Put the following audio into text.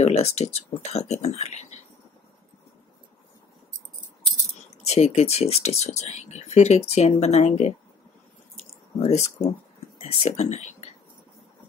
वाला स्टिच उठा के बना लेना है। 6 के 6 स्टिच हो जाएंगे। फिर एक चेन बनाएंगे और इसको ऐसे बनाएंगे।